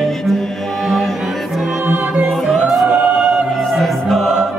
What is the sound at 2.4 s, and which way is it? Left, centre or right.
A capella, centre.